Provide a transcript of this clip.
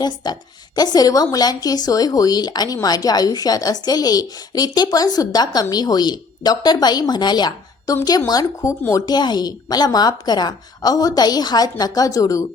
असतात. त्या सर्व मुलांची सोय होईल आणि माझ्या आयुष्यात असलेले रितेपणसुद्धा कमी होईल. डॉक्टर बाई म्हणाल्या, तुमचे मन खूप मोठे आहे, मला माफ करा. अहो ताई, हात नका जोडू.